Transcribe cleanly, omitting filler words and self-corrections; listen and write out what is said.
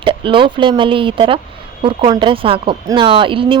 Low ಫ್ಲೇಮಲ್ಲಿ ಈ ಥರ ಹುರ್ಕೊಂಡ್ರೆ ಸಾಕು. ಇಲ್ಲಿ ನೀವು.